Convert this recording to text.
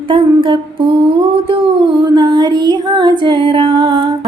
തങ്കപ്പൂതു Nari Hajara.